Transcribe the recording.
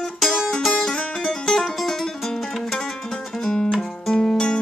(no speech)